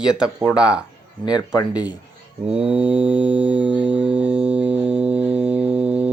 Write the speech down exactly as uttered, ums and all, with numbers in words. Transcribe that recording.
ఈత కూడా నేర్పండి. ఊ.